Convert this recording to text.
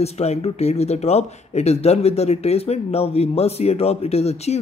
Is trying to trade with a drop. It is done with the retracement. Now we must see a drop. It is achieved.